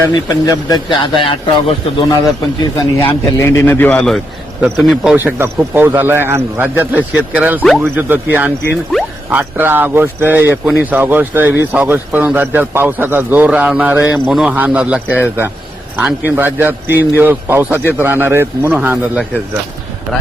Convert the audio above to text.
मी पंजाब आज आहे 18 ऑगस्ट 2025 आणि हे आमच्या लेंडी नदीवर आलोय. तर तुम्ही पाहू शकता, खूप पाऊस झालाय आणि राज्यातल्या शेतकऱ्याला सांगू इच्छितो की आणखीन 18 August, 19 August, 20 August पर्यंत राज्यात पावसाचा जोर राहणार आहे, म्हणून हा अंदाज लक्षात घ्यायचा. आणखीन राज्यात 3 दिवस पावसाचेच राहणार आहेत, म्हणून हा अंदाज लक्षात घ्यायचा.